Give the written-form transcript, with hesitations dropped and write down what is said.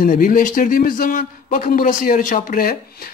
Birleştirdiğimiz zaman bakın burası yarıçap R.